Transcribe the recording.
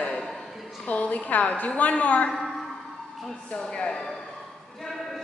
Holy cow. Do one more. Oh, so good.